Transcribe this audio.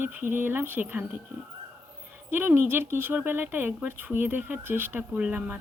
ফিরে এলাম সেখান থেকে। যেন নিজের কিশোরবেলাটা একবার ছুঁয়ে দেখার চেষ্টা করলাম।